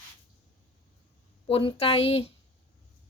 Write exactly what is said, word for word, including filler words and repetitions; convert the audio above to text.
ป่นไก่